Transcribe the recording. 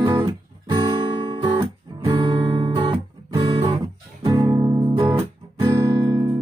(no speech)